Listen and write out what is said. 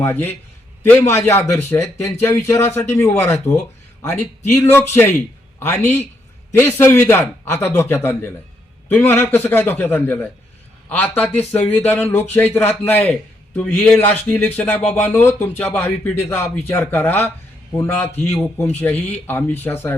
माझे ते माझे आदर्श आहेत, त्यांच्या विचारासाठी मी उभा राहतो. आणि ती लोकशाही आणि ते संविधान आता धोक्यात आणलेलं आहे. तुम्ही म्हणा, कसं काय धोक्यात आणलेलं आहे? आता ते संविधान आणि लोकशाहीत राहत नाही. तुम्ही हे लास्ट इलेक्शन आहे बाबांनो, तुमच्या भावी पिढीचा विचार करा. पुन्हा ही हुकुमशाही अमित शाह साहेब.